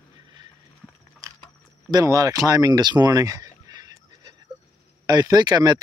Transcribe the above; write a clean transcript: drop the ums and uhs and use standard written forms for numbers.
Been a lot of climbing this morning. I think I'm at